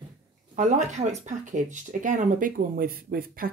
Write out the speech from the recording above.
I like how it's packaged. Again, I'm a big one with packaging.